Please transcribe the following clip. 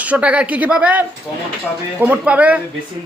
500 টাকায় কি কি পাবে? কমোড পাবে। কমোড পাবে। বেসিন।